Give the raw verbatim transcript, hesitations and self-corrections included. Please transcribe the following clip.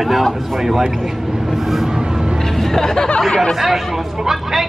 I know, that's why you like me. You got a special one.